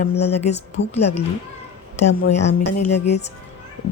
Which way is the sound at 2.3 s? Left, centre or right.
Left.